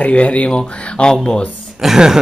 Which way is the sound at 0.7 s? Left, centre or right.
Left.